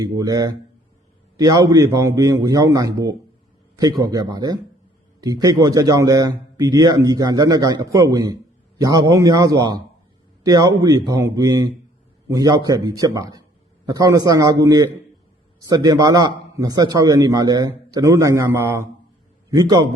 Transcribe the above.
ကိုလည်း တရားဥပဒေဘောင်အတွင်းဝင်ရောက်နိုင်ဖို့ဖိတ်ခေါ်ခဲ့ပါတယ်။ဒီဖိတ်ခေါ်ချက်ကြောင့်လည်း PDF အမည်ခံလက်နက်ကိုင်အဖွဲ့ဝင်ရာပေါင်းများစွာတရားဥပဒေဘောင်အတွင်းဝင်ရောက်ခဲ့ပြီးဖြစ်ပါတယ်။2025ခုနှစ်စက်တင်ဘာလ26ရက်နေ့မှာလည်းကျွန်တော်တို့နိုင်ငံမှာရွေးကောက်